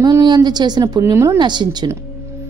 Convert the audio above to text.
యందు చేసిన పుణ్యమును నశించును.